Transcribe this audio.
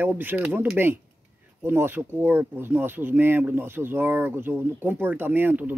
Observando bem o nosso corpo, os nossos membros, nossos órgãos, o comportamento do